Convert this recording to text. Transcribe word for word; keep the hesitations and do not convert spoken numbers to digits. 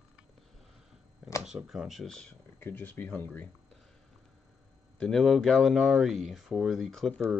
In my subconscious, I could just be hungry. Danilo Gallinari for the Clippers.